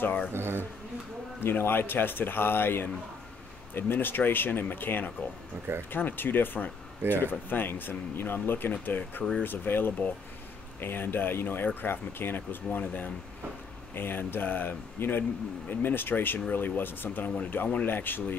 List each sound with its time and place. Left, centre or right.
0.0 s speech: left
0.3 s speech: right
1.4 s speech: left
13.9 s speech: left